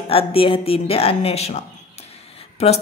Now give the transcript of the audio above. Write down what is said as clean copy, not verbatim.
അദ്ദേഹത്തിന്റെ അന്വേഷണം.